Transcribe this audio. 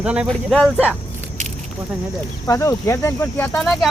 નહીં પડી ગયા? જલસા. પોતાને હેડે. પાછું ઘેર જઈને પણ કહેતા ના કે.